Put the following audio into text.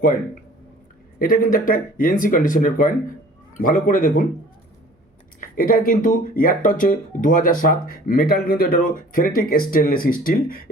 Coin. এটা কিন্তু একটা এনসি কন্ডিশনের কয়েন, ভালো করে দেখুন। এটা কিন্তু ইয়ারটা হচ্ছে 2007, মেটাল কিন্তু এটারও ফেরেটিক স্টেনলেস স্টিল।